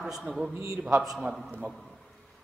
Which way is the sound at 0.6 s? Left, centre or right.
Right.